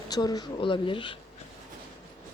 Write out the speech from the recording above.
Thor olabilir.